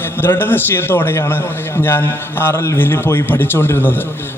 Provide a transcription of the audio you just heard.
ദൃഢനിശ്ചയത്തോടെയാണ് ഞാൻ RLVയിൽ പോയി പഠിച്ചുകൊണ്ടിരുന്നത്.